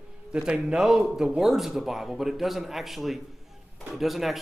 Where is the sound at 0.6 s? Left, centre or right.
Centre.